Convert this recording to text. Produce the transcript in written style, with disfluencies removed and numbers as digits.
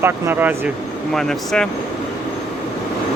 Так, наразі в мене все.